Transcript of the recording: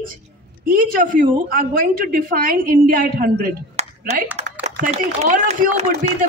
Each of you are going to define India at 100, right? So I think all of you would be the